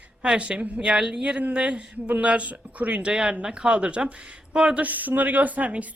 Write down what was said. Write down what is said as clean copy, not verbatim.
Her şeyim yerli yerinde. Bunlar kuruyunca yerinden kaldıracağım. Bu arada şunları göstermek istiyorum.